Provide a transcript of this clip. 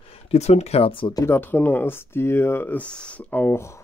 Die Zündkerze, die da drin ist, die ist auch